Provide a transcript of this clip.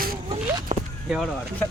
ఎవడు వాడు?